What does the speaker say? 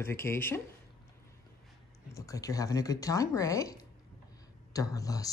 Vacation. You look like you're having a good time, Ray. Darla.